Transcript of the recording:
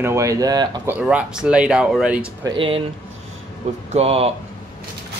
Away there. I've got the wraps laid out already to put in. We've got